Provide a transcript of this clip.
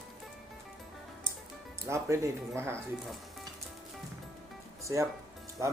ลาบเป็ดนี่ถุงละ50ครับ เสียบ